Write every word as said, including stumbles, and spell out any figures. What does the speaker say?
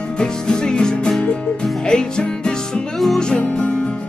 It's the season for hate and disillusion.